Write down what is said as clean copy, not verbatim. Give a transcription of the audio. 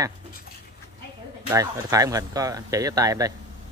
Đây, bên phải màn hình có chỉ ở tay em đây.